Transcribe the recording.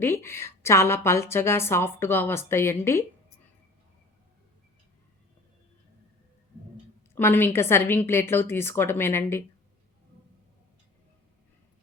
చాలా పల్చగా సాఫ్ట్గా వస్తాయండి. మనం ఇంకా సర్వింగ్ ప్లేట్లో తీసుకోవడమేనండి.